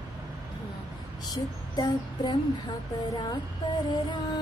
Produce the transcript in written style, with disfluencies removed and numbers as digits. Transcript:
ಶುದ್ಧ ಬ್ರಹ್ಮ ಪರಾತ್ಪರ.